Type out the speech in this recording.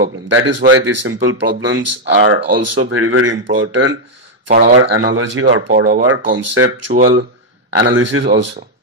That is why these simple problems are also very, very important for our analogy or for our conceptual analysis also.